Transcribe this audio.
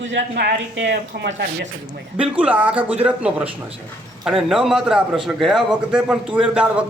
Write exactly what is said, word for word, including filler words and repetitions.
ગુજરાતમાં આ રીતે સમાચાર મેસેજ મળ્યા. બિલકુલ, આ આખા ગુજરાતનો પ્રશ્ન છે અને ન માત્ર આ પ્રશ્ન, ગયા વખતે પણ તુવેર દાળ વખતે.